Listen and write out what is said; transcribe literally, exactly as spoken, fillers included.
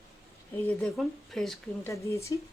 এই যে দেখুন, ফেস ক্রিমটা দিয়েছি।